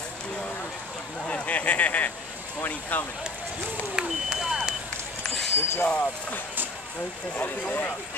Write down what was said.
20 coming. Good job.